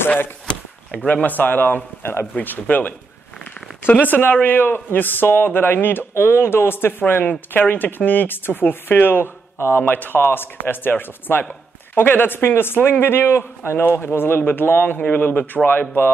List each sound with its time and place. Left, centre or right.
1.0 s speech: left
9.8 s speech: left
15.0 s speech: left